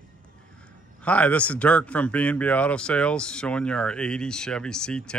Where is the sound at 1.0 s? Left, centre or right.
Centre.